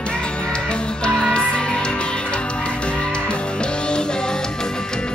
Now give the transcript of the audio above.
私には涙。